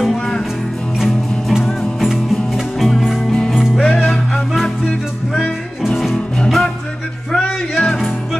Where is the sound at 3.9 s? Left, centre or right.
Left.